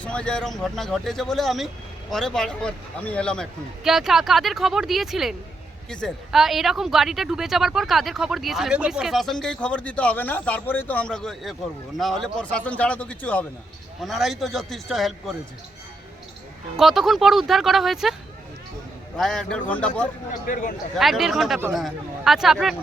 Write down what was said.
সময় যে এরকম ঘটনা ঘটেছে বলে আমি পরে আবার আমি এলাম এখন। কাদের খবর দিয়েছিলেন? কিসের? এরকম গাড়িটা ডুবে যাওয়ার পর কাদের খবর দিয়েছিলেন? আগে তো পুলিশকে? প্রশাসনকেই খবর দিতে হবে না, তারপরেই তো আমরা এ করবো। না হলে প্রশাসন ছাড়া তো কিছু হবে না। ওনারাই তো যথেষ্ট হেল্প করেছে। কতক্ষণ পর উদ্ধার করা হয়েছে? প্রায় 1-1.5 ঘন্টা পর। 1-1.5 ঘন্টা পর। হ্যাঁ। আচ্ছা, আপনার।